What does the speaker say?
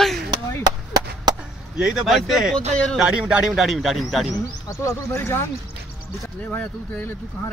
यही तो बर्थडे है। दाढ़ी में दाढ़ी में दाढ़ी में दाढ़ी में दाढ़ी में। अतुल अतुल मेरी जान ले भाई, अतुल तेरे लिए तू कहाँ।